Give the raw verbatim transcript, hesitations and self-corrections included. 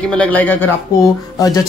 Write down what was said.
में लग लाएगा अगर आपको।